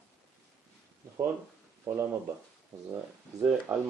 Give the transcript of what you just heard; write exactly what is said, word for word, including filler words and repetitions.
נכון? עולם הבא. אז זה על.